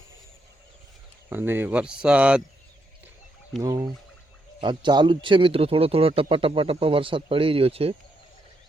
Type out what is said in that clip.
અને વરસાદનો આ ચાલુ જ છે મિત્રો, થોડો થોડો ટપા ટપા ટપા વરસાદ પડી રહ્યો છે.